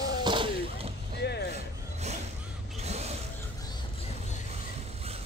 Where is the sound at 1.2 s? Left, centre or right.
Left.